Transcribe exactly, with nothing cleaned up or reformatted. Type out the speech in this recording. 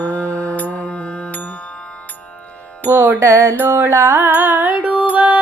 ಒಡಲೊಳಾಡುವ.